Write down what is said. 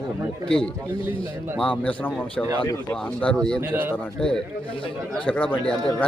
మొక్కి మా మెస్రం వంశ వాళ్ళు అందరూ ఏం చేస్తారంటే చక్రబండి అంటే.